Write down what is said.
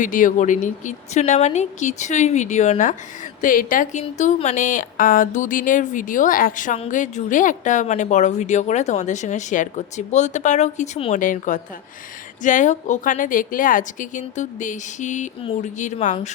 Video করিনি, কিচ্ছু না, মানে কিছুই ভিডিও না। তো এটা কিন্তু মানে দুদিনের ভিডিও একসঙ্গে জুড়ে একটা মানে বড় ভিডিও করে তোমাদের সঙ্গে শেয়ার করছি, বলতে পারো কিছু মনের কথা। যাই হোক, ওখানে দেখলে আজকে কিন্তু দেশি মুরগির মাংস।